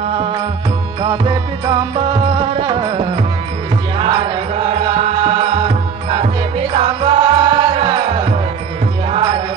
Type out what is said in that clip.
कासे पितांबर. तुळशी हार गळा कासे पितांबर. तुळशी हार.